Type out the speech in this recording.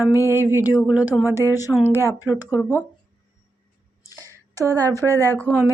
আমি এই ভিডিওগুলো তোমাদের সঙ্গে আপলোড করব। তো তারপরে দেখো আমি।